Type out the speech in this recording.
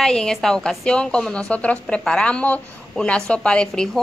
Y en esta ocasión, como nosotros preparamos una sopa de frijol.